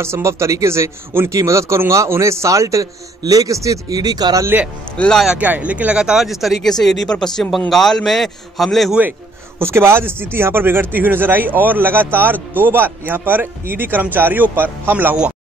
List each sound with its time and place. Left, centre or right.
0.0 s a man's voice: right
1.3 s a man's voice: right
5.4 s speech: right
5.9 s speech: centre
9.6 s speech: right